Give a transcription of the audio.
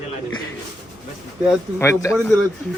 त्या तू कंपनी दिलं.